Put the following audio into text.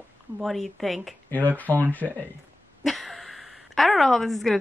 What do you think? You look fancy. I don't know how this is going to